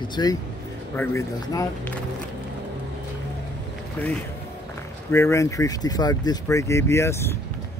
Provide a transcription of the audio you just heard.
You can see, right rear does not. Okay, rear end 355 disc brake ABS.